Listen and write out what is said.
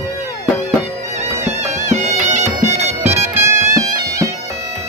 (no speech)